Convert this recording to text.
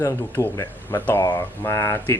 รื่องถูกๆเนี่ยมาต่อมาติด